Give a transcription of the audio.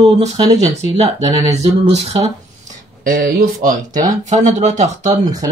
نسخه legacy، لا ده أنا أنزله نسخه UEFI، تمام. فأنا دلوقتي هختار من خلال.